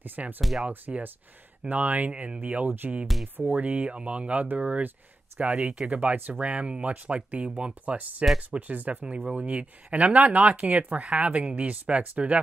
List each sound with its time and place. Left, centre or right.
0.0 s speech: right
0.4 s speech: centre
0.9 s speech: centre
1.7 s speech: right